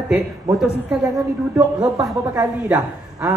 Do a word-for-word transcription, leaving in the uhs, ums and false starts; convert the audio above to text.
Motosikal jangan diduduk, rebah berapa kali dah. Ah.